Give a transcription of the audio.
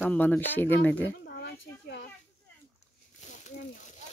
Bana bir şey demedi. Halam çekiyor.